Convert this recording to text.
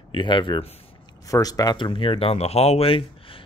You have your first bathroom here down the hallway.